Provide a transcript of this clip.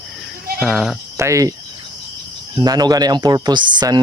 Tay, nano gani ang purpose san